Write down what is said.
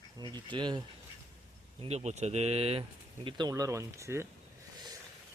இங்கிட்டு எங்கே போச்சு அது? இங்கிட்டு தான் உள்ளார வந்துச்சு.